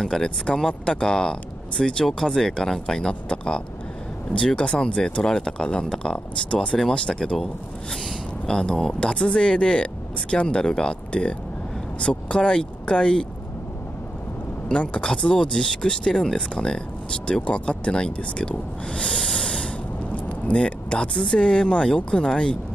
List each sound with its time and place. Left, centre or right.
0.0 s speech: centre
8.5 s speech: centre
14.7 s speech: left; by 16.4 s centre
16.5 s speech: centre
19.2 s snort: centre
20.2 s speech: left